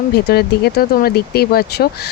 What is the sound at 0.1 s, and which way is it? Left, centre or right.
Speech, left.